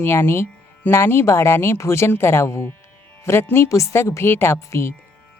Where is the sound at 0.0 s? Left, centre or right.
Left.